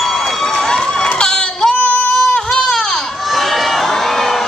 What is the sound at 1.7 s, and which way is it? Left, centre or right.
Female singing, left.